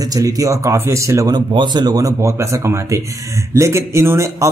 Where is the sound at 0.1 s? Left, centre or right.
Right.